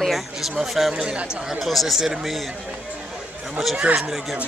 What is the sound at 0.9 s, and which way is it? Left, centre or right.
Speech, centre.